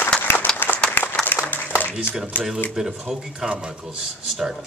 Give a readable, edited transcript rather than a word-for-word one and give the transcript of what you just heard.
And he's going to play a little bit of Hoagy Carmichael's Stardust.